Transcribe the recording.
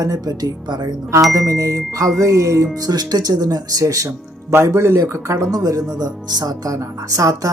പറ്റി പറയുന്നു. ആദമിനെയും ഹവ്വയെയും സൃഷ്ടിച്ചതിന് ശേഷം ബൈബിളിലേക്ക് കടന്നു വരുന്നത് സാത്താനാണ്. സാത്താൻ.